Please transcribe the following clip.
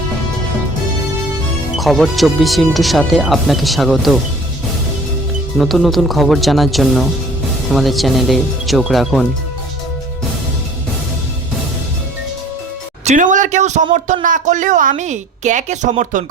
খবর 24 ইন্টুর সাথে আপনাকে স্বাগত। নতুন নতুন খবর জানার জন্য আমাদের চ্যানেলে চোখ রাখুন। তৃণমূলের কেউ সমর্থন না করলেও আমি ক্যাকে সমর্থন।